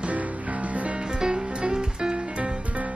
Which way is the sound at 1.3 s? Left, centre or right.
Right.